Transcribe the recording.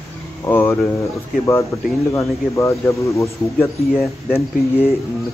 और उसके बाद पटीन लगाने के बाद जब वो सूख जाती है, then फिर ये।